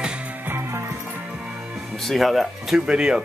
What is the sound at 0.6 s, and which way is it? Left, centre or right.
Music, right.